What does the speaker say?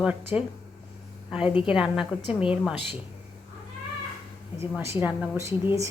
বাটছে, আর এদিকে রান্না করছে মেয়ের মাসি। এই যে মাসি রান্না বসিয়ে দিয়েছে।